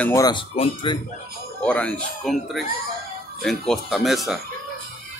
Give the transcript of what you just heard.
En Orange County, en Costa Mesa.